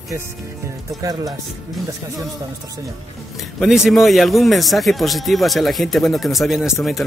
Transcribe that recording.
Que es tocar las lindas canciones para nuestro Señor. Buenísimo, y algún mensaje positivo hacia la gente, bueno, que nos está viendo en este momento.